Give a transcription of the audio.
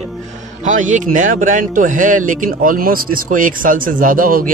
हाँ, ये एक नया ब्रांड तो है, लेकिन ऑलमोस्ट इसको एक साल से ज़्यादा हो गया।